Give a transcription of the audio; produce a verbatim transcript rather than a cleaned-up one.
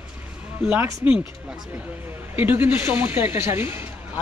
Lux pink, Lux pink. এটাও কিন্তু চমৎকার একটা শাড়ি।